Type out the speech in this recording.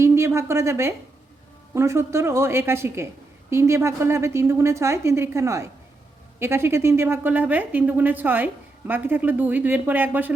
3 দিয়ে ভাগ করা যাবে 69 ও 81কে। 3 দিয়ে ভাগ করলে হবে 3 দুগুণে 6, 3 তিরিক্ষা 9। 81কে 3 দিয়ে ভাগ করলে হবে 3 দুগুণে 6, বাকি থাকলো 2, 2-এর পরে 1 বসালে।